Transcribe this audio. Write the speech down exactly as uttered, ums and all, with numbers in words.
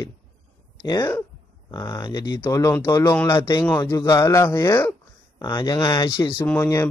Ya. Ha, jadi tolong-tolonglah tengok jugalah ya. Ha, jangan asyik semuanya.